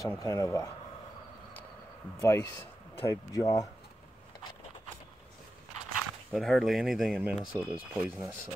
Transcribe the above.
Some kind of a vice type jaw. But hardly anything in Minnesota is poisonous, so.